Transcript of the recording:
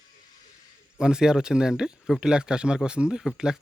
1 CR వచ్చింది అంటే 50 ల్యాక్స్ కస్టమర్కి వస్తుంది, 50 ల్యాక్స్.